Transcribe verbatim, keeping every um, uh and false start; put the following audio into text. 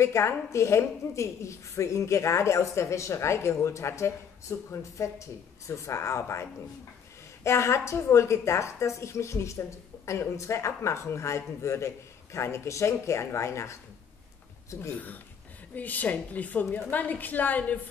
Begann, die Hemden, die ich für ihn gerade aus der Wäscherei geholt hatte, zu Konfetti zu verarbeiten. Er hatte wohl gedacht, dass ich mich nicht an, an unsere Abmachung halten würde, keine Geschenke an Weihnachten zu geben. Wie schändlich von mir, meine kleine